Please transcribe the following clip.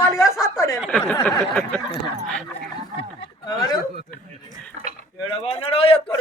సత్తా నేను. ఎవరు? ఎడబన్నాడో ఎక్కడ.